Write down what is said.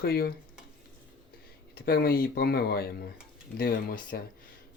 І тепер ми її промиваємо. Дивимося.